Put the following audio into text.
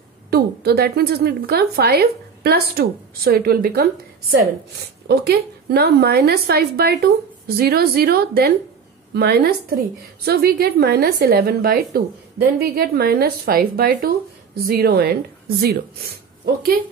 2. So that means it will become 5 plus 2. So it will become 7. Okay. Now minus 5 by 2, 0, 0, then minus 3. So we get minus 11 by 2. Then we get minus 5 by 2, 0 and 0. Okay.